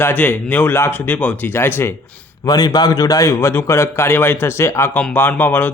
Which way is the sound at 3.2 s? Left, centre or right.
Left.